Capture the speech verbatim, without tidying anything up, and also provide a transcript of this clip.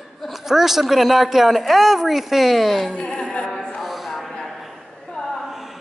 First, I'm gonna knock down everything.